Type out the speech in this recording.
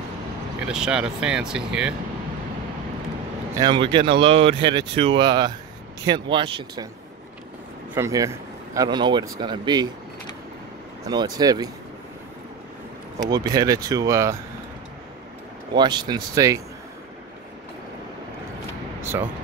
Get a shot of Fancy here. And we're getting a load headed to Kent, Washington from here. I don't know what it's gonna be. I know it's heavy. But we'll be headed to Washington State. So.